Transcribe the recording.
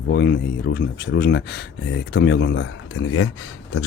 Wojny i różne, przeróżne. Kto mnie ogląda, ten wie. Także